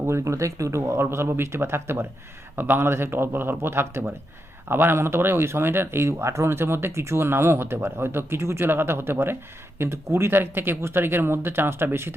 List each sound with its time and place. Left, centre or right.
0.0 s speech: right